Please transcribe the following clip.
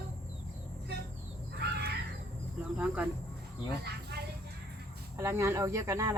ลองท้องก่อน หิว พลังงานออกเยอะก็น่า